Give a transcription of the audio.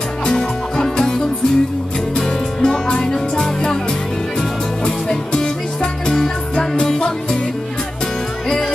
Kommt, lasst uns lügen, nur einen Tag lang. Und wenn ich mich fangen lass, dann nur vom Leben.